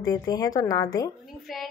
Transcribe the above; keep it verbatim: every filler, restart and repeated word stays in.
देते हैं तो ना दें। Morning friend.